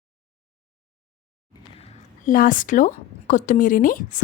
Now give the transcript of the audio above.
లాస్ట్లో కొత్తిమీరని.